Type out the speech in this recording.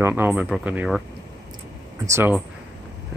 Don't know, I'm in Brooklyn, New York. And so